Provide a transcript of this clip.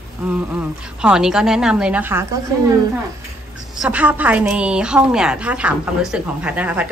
หอนี้ก็แนะนำเลยนะคะ ก็คือ สภาพภายในห้องเนี่ย ถ้าถามความรู้สึกของพัดนะคะพัด